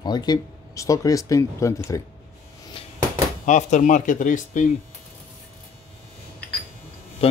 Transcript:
Okay, stock wrist pin 23. Aftermarket wrist pin.